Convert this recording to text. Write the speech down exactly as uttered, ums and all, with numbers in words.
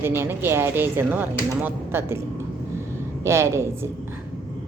ഇതിനെയാണ് ഗ്യാരേജ് എന്ന് പറയുന്നത്. മൊത്തത്തിൽ ഗ്യാരേജ്.